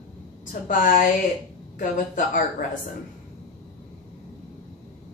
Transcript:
To buy, go with the ArtResin.